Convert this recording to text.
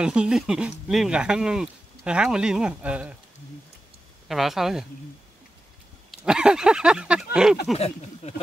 လိၼ်ႉၵႂႃႇ ႁၢင်ႈမၼ်းလိၼ်ႉမႃး ၵႂႃႇၶဝ်ႈၼႆႉ။